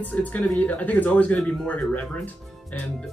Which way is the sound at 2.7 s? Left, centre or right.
Left.